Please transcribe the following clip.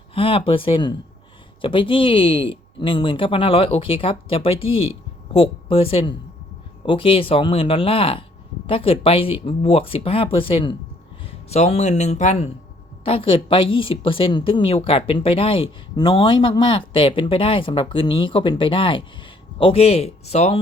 5%จะไปที่ 19,500 โอเคครับ จะไปที่ 6%โอเค 20,000 ดอลลาร์ ถ้าเกิดไปบวก 15% 21,000 ถ้าเกิดไป 20%ซึ่งมีโอกาสเป็นไปได้น้อยมากๆ แต่เป็นไปได้สำหรับคืนนี้ก็เป็นไปได้ โอเค